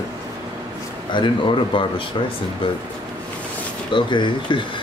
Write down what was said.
I didn't order Barbra Streisand, but okay.